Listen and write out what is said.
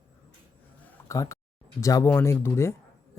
কাট। যাব অনেক দূরে।